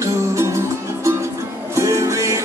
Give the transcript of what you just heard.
Very.